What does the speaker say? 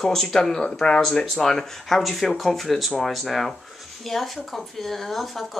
Course, you've done like the brows, lips, liner. How do you feel confidence-wise now? Yeah, I feel confident enough. I've got